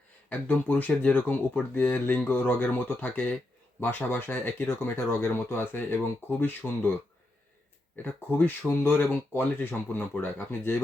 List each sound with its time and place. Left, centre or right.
0.3 s speech: left
8.0 s speech: left